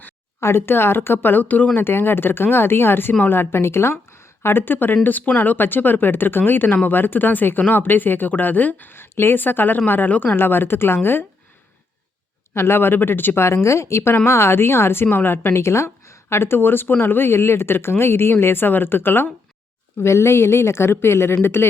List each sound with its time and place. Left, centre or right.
0.3 s speech: left
1.8 s a woman's voice: left
5.0 s speech: left
5.4 s speech: left
8.9 s speech: left
12.5 s speech: left
13.4 s speech: left
15.6 s speech: left
20.0 s speech: left